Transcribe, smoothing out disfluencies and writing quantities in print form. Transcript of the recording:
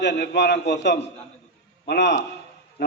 నిర్మాణం కోసం మన.